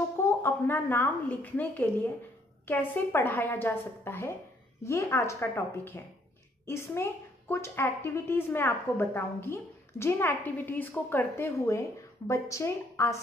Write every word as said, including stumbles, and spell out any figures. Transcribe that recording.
को अपना नाम लिखने के लिए कैसे पढ़ाया जा सकता है, ये आज का टॉपिक है। इसमें कुछ एक्टिविटीज़ मैं आपको बताऊंगी, जिन एक्टिविटीज़ को करते हुए बच्चे आसानी।